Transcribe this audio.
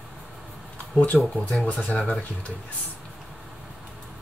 包丁をこう前後させながら切るといいです。